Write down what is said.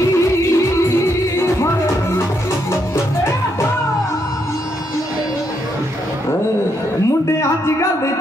منڈے اج کل۔